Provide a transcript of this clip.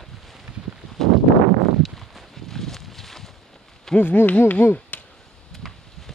Move, move, move, move.